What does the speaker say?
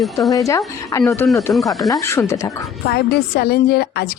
যুক্ত হয়ে যাও আর নতুন নতুন ঘটনা শুনতে থাকো। 5 ডেজ চ্যালেঞ্জের আজকে।